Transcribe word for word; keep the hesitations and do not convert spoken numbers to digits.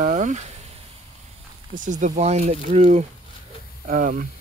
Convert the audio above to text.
Um, this is the vine that grew um,